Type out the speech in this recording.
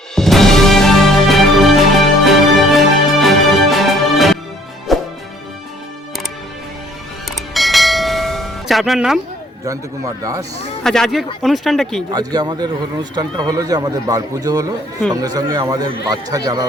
আচ্ছা, আপনার নাম? জয়ন্ত কুমার দাস। আচ্ছা, আজকে অনুষ্ঠানটা কি? আজকে আমাদের অনুষ্ঠানটা হলো যে আমাদের বার পুজো হলো, সঙ্গে সঙ্গে আমাদের বাচ্চা যারা